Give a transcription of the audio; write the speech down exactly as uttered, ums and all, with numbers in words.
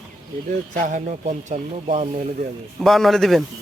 এটা চাহান্ন, পঞ্চান্ন, বাহান্ন হলে দেওয়া যাবে। বাহান্ন হলে দিবেন।